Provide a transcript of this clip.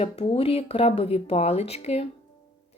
Пурі, крабові палички.